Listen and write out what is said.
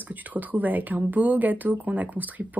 Que tu te retrouves avec un beau gâteau qu'on a construit pour